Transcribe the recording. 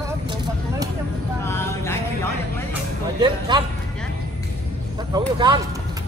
Rồi chín, Khanh. Sát thủ vô Khanh.